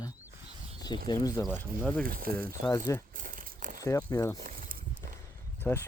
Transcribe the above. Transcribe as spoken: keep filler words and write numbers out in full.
Çiçeklerimiz de var. Onları da gösterelim. Sadece şey yapmayalım. Taş.